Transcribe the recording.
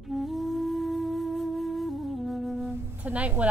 Tonight what